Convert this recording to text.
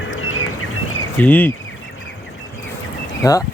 હા.